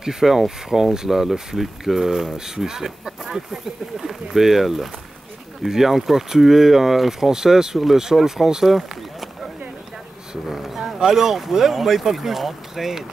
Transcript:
Qui fait en France, là, le flic suisse BL? Il vient encore tuer un Français sur le sol français? Alors, vous m'avez pas cru.